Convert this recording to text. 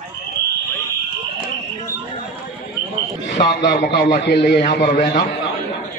शानदार मुकाबला खेल रही है यहाँ पर वैना।